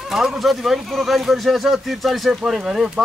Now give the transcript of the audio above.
पालको जति भयो नि कुरोकानी गरिसकेको छ, 4300 परेको अरे।